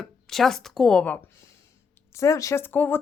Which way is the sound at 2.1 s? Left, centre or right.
Left.